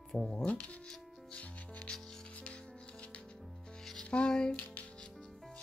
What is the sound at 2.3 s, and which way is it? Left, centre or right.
Music, left.